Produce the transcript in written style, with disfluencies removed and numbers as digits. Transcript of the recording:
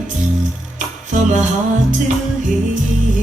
For my heart to heal.